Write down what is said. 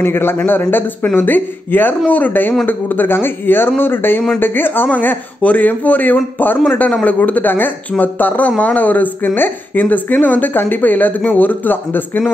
பண்ணிக்கிடலாம். ஏன்னா ரெண்டாவது ஸ்பின் வந்து 200 டைமண்டுக்கு கொடுத்துருக்காங்க. 200 டைமண்டுக்கு ஆமாங்க ஒரு M4A1 பர்மனெண்ட்டாக நம்மளுக்கு கொடுத்துட்டாங்க. சும்மா தரமான ஒரு ஸ்கின்னு. இந்த ஸ்கின் வந்து கண்டிப்பாக எல்லாத்துக்குமே ஒருத்து தான். இந்த ஸ்கின்.